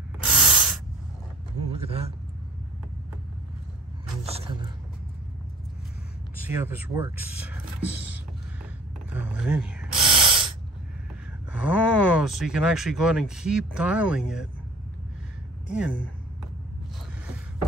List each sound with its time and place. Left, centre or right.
0.3 s spray: centre
1.7 s vehicle: centre
4.2 s a sound: centre
6.5 s speech: centre
9.4 s a sound: centre
10.0 s gasp: centre
11.7 s speech: centre
15.7 s speech: centre